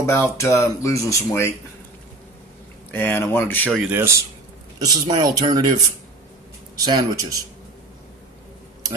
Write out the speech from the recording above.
About losing some weight, and I wanted to show you this. This is my alternative sandwiches.